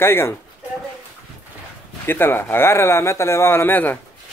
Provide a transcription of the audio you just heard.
Caigan. Quítala, agárrala, métala debajo de la mesa.